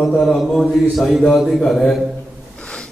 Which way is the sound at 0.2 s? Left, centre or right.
Centre.